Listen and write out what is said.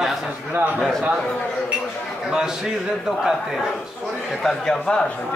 Γράμματα, μα εσύ δεν το κατέχεις. Και τα διαβάζω.